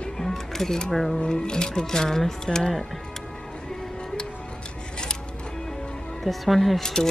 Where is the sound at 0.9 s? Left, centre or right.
Centre.